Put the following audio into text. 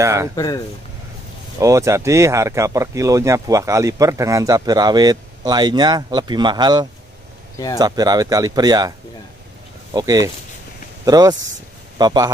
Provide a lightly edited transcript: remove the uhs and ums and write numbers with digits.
Kaliber. Oh, jadi harga per kilonya buah kaliber dengan cabai rawit lainnya lebih mahal ya. Cabai rawit kaliber ya. Ya. Oke. Terus Bapak